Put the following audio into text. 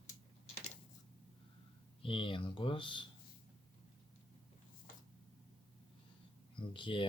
Інгус.